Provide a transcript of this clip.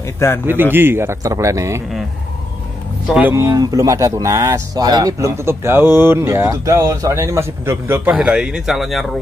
Edan. Ini tinggi karakter plannya. Belum ada tunas. Soalnya ini belum tutup daun ya. Belum tutup daun. Soalnya ini masih bendol-bendol pah ya. Ini calonnya.